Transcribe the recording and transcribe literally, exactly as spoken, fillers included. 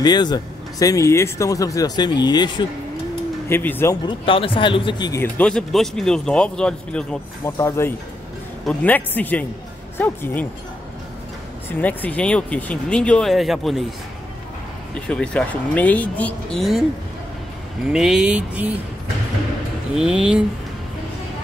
Beleza? Semi-eixo, estamos mostrando pra vocês, ó, semi-eixo. Revisão brutal nessa Hilux aqui, guerreiros. Dois, dois pneus novos, olha os pneus montados aí. O NextGen. Isso é o que, hein? Esse NextGen é o que? Xing Ling ou é japonês? Deixa eu ver se eu acho. Made in... Made in...